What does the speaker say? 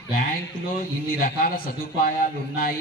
బ్యాంకులో ఇన్ని రకాల సదుపాయాలు ఉన్నాయి.